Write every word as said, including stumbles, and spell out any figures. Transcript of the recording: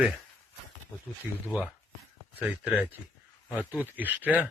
Отут їх два, цей третій. А тут іще.